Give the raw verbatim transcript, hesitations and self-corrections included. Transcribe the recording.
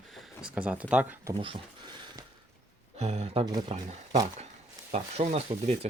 сказати так, тому що е, так буде правильно. Так, так, що в нас тут? Дивіться.